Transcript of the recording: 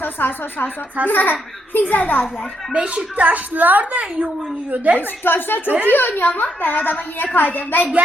Sol, sağ, sol, sağ, sol. Sağ, sol. Ne güzel dağıldılar. Beşiktaşlar da iyi oynuyor, değil mi? Beşiktaşlar çok iyi oynuyor ama ben adama yine kaydım. Ben.